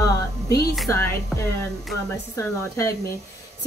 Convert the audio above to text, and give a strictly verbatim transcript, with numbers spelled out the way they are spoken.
Uh, B side, and uh, my sister-in-law tagged me.